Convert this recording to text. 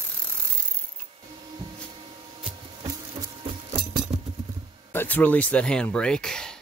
Let's release that handbrake.